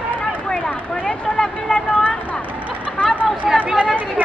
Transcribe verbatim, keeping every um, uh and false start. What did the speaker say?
Fuera, por eso la fila no anda. Vamos, Si la fila no tiene que